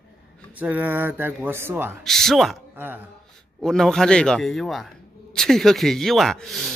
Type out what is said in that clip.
这个得过10万。 10万。哎。那我看这个。给1万。这个给1万。